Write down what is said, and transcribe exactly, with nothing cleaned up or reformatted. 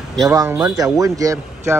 Dạ vâng, mến chào quý anh chị em. Chào.